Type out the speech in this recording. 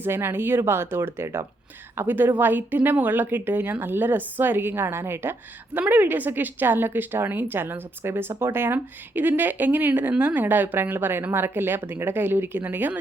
ഡിസൈനാണ് ഈ ഒരു ഭാഗത്ത് കൊടുത്തത് കേട്ടോ. അപ്പോൾ ഇതൊരു വൈറ്റിന്റെ മുകളിലൊക്കെ ഇട്ട് കഴിഞ്ഞാൽ നല്ല രസമായിരിക്കും കാണാനായിട്ട്. നമ്മുടെ വീഡിയോസൊക്കെ ചാനലൊക്കെ ഇഷ്ടമാണെങ്കിൽ ചാനൽ സബ്സ്ക്രൈബ് ചെയ്ത് സപ്പോർട്ട് ചെയ്യാനും ഇതിന്റെ എങ്ങനെയുണ്ടെന്ന് നിങ്ങളുടെ അഭിപ്രായങ്ങൾ പറയാനും മറക്കല്ലേ. അപ്പോൾ നിങ്ങളുടെ കയ്യിലിരിക്കുന്നുണ്ടെങ്കിൽ ഒന്ന്